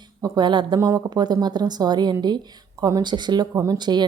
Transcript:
ఒకవేళ అర్థం అవ్వకపోతే మాత్రం సారీ అండి. కామెంట్ సెక్షన్లో కామెంట్ చేయండి.